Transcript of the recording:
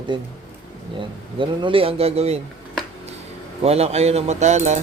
Yan. Ganun uli ang gagawin. Kuha lang kayo ng matalas.